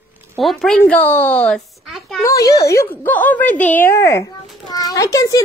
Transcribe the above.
Oh, Pringles. No, you go over there. I can see.